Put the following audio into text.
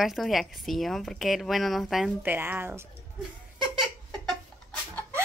Ver tu reacción, porque el bueno no está enterado.